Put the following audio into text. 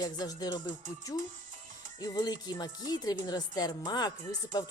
Як завжди робив кутю, і у великій макітрі він розтер мак, висипав.